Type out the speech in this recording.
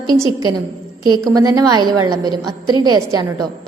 ചിക്കനും കേൾക്കുമ്പോൾ തന്നെ വായിൽ വെള്ളം വരും, അത്രയും ടേസ്റ്റാണ് കേട്ടോ.